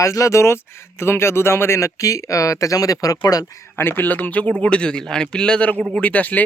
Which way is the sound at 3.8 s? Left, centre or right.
Left.